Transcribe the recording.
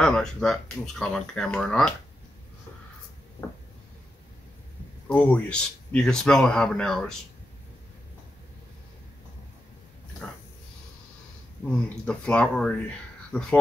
I'm not sure if that was caught on camera or not. Oh, you can smell the habaneros. The floral.